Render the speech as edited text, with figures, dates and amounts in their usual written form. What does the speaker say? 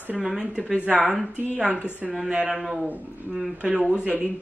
Estremamente pesanti, anche se non erano pelosi.